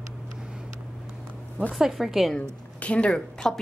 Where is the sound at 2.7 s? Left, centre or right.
Left.